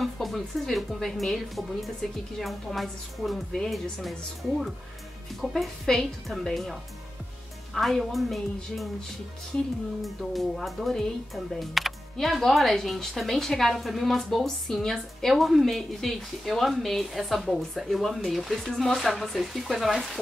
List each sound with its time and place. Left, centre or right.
0.0 s speech: centre
5.5 s speech: centre
10.0 s speech: centre